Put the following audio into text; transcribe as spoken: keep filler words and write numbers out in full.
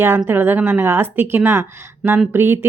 ಅಂತ ಹೇಳಿದಾಗ, ನನಗೆ ಆಸ್ತಿಕಿನ್ನ ನನ್ನ ಪ್ರೀತಿ.